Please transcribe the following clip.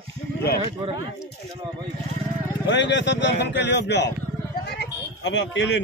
जाओ। हो गए सब दर्शन के लिए, अब जाओ, अब अकेले।